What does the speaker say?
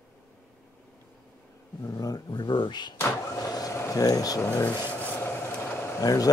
And run it in reverse. Okay, so there's